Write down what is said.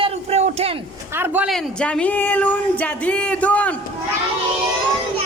উপরে ওঠেন আর বলেন জামিলুন জাদিদুন।